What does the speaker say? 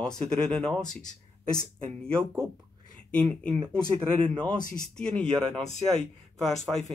Daar sit redenasies is in jou kop. En ons het redenasies teen die Here en dan sê hy vers 5.